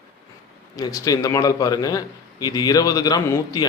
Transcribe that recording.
Next இந்த model பாருங்கள். இது 20 கிராம் 100.